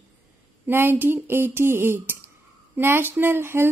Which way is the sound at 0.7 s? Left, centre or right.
Right.